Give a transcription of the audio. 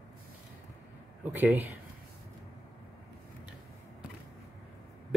Okay.